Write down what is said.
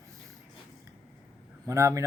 Manami.